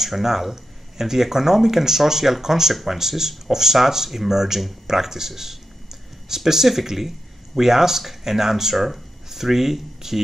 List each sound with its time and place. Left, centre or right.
0.0 s speech: centre
2.7 s speech: centre